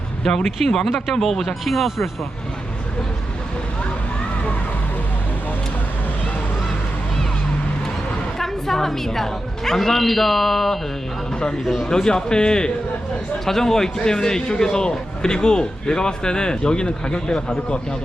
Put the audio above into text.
야, 우리 킹 왕답게 한번 먹어보자. 킹하우스 레스토랑. 감사합니다. 감사합니다. 네, 감사합니다. 여기 앞에 자전거가 있기 때문에 이쪽에서, 그리고 내가 봤을 때는 여기는 가격대가 다를 것 같긴 하다.